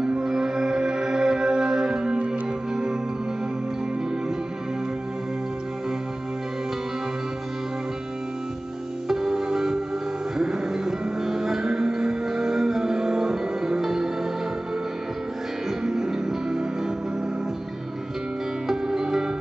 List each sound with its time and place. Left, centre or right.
0.2 s music: centre
9.0 s music: centre
15.8 s music: centre
18.7 s music: centre